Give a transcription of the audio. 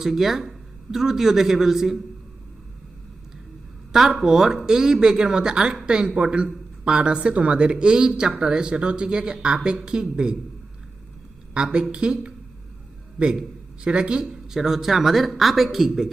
গিয়া দ্রুতিও দেখে ফেলছি। তারপর এই বেগের মধ্যে আরেকটা ইম্পর্টেন্ট পার্ট আছে তোমাদের এই চ্যাপ্টারে, সেটা হচ্ছে গিয়া কি আপেক্ষিক বেগ। আপেক্ষিক বেগ সেটা কি? সেটা হচ্ছে আমাদের আপেক্ষিক বেগ।